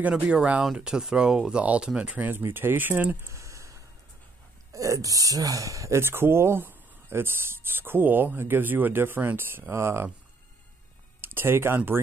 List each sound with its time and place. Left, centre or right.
0.0 s speech: centre; by 3.3 s right
3.3 s a sound: right
4.7 s speech: right
11.1 s speech: right